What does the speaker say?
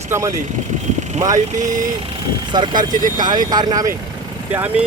महाराष्ट्रामध्ये महायुती सरकारचे जे काळे कारनामे ते आम्ही.